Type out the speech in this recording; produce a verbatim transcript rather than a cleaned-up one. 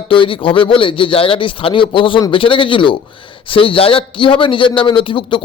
তৈরি হবে বলে যে জায়গাটি স্থানীয় প্রশাসন বেছে রেখেছিল, সেই জায়গা কীভাবে নিজের নামে নথিভুক্ত।